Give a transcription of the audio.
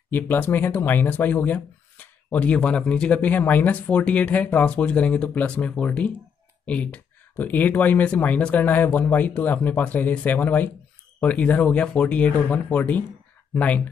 ये प्लस में है तो माइनस वाई हो गया, और ये 1 अपनी जगह पे है, माइनस 48 है, ट्रांसपोज करेंगे तो प्लस में 48, तो 8y में से माइनस करना है 1y, तो अपने पास रह गए 7y, और इधर हो गया 48 और 1 49।